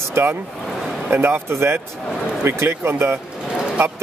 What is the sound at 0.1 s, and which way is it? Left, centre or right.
Speech, right.